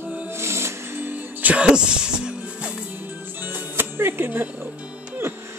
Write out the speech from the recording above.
Just freaking hell.